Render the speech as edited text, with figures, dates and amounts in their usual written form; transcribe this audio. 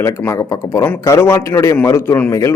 விளக்கமாக பார்க்க போகிறோம். கருவாட்டினுடைய மருத்துவ நன்மைகள்.